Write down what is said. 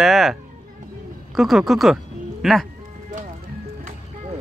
कुकु कुकु ना।